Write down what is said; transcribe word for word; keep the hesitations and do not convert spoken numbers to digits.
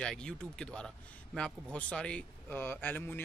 जाएगी यूट्यूब के द्वारा। मैं आपको बहुत सारे एल्यूमिनियम।